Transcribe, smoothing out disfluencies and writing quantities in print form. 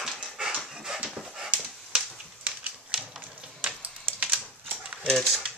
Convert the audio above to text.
It's